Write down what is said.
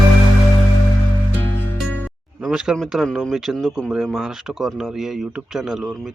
नमस्कार मित्रांनो, मी चंदू कुमरे, महाराष्ट्र कॉर्नर या यूट्यूब चॅनलवर मी.